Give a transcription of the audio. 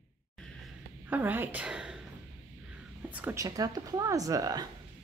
All right, let's go check out the plaza.